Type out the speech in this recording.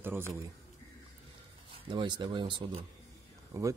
Розовый. Давайте добавим соду. В